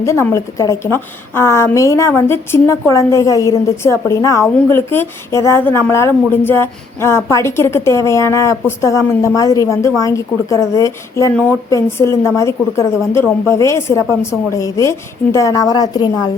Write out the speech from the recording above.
நம்மளுக்கு கிடைக்கணும். மெயினாக வந்து சின்ன குழந்தைக இருந்துச்சு அப்படின்னா அவங்களுக்கு ஏதாவது நம்மளால் முடிஞ்ச படிக்கிறதுக்கு தேவையான புஸ்தகம் இந்த மாதிரி வந்து வாங்கி கொடுக்கறது, இல்லை நோட் பென்சில் இந்த மாதிரி கொடுக்கறது வந்து ரொம்பவே சிறப்பம்சம் உடையது இந்த நவராத்திரி நாள்.